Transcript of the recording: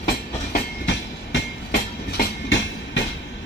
(no speech)